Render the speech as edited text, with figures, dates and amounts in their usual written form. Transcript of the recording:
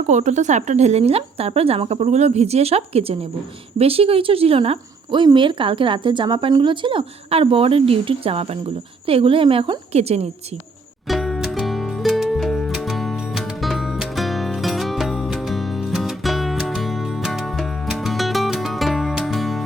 কৌটোতে সার্ফটা ঢেলে নিলাম, তারপর জামা কাপড়গুলো ভিজিয়ে সব কেচে নেব। বেশি কিছু ছিল না, ওই মেয়ের কালকে রাতের জামা প্যান্টগুলো ছিল আর বরের ডিউটির জামা প্যান্টগুলো, তো এগুলোই আমি এখন কেচে নিচ্ছি।